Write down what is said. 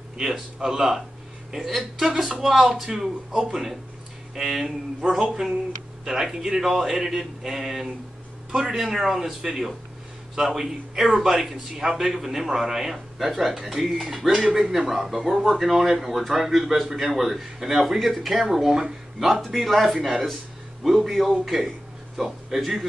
Yes, a lot. It took us a while to open it, and we're hoping that I can get it all edited and put it in there on this video, so that way everybody can see how big of a Nimrod I am. That's right, and he's really a big Nimrod, but we're working on it, and we're trying to do the best we can with it. And now if we get the camera woman not to be laughing at us, we'll be okay. So, as you can